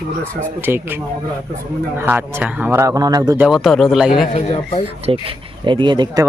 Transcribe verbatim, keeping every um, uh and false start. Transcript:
ঠিক। আচ্ছা, আমরা এখন অনেক দূর যাবো তো রোদ লাগবে। ঠিক, এদিকে দেখতে।